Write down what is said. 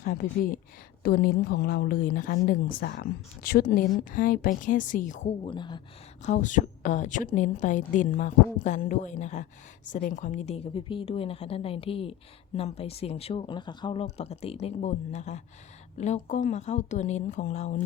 ค่ะพี่ๆตัวเน้นของเราเลยนะคะ 1 3 ชุดเน้นให้ไปแค่ 4 คู่นะคะ เข้า ชุดเน้นไปเด่นมาคู่กันด้วยนะคะ แสดงความยินดีกับพี่ๆด้วยนะคะ ท่านใดที่นำไปเสี่ยงโชคนะคะ เข้ารอบปกติเลขบนนะคะ แล้วก็มาเข้าตัวเน้นของเรา